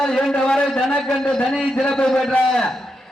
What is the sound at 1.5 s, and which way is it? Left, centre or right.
A man's voice, centre.